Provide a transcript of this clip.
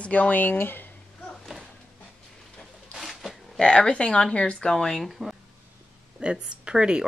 Going. Yeah, everything on here is going. It's pretty.